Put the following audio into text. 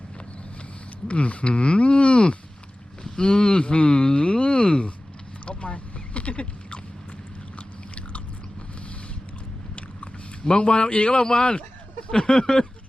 อือหือ อือหือ ครบไหม บางวันเอาอีกก็บางวัน